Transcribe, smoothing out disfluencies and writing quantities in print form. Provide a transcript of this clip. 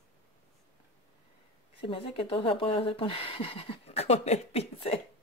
Se me hace que todo se va a poder hacer con el pincel.